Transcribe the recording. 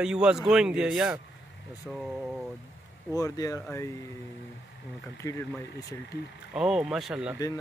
You was going there, yeah. So over there I completed my SLT. Oh, mashallah. Then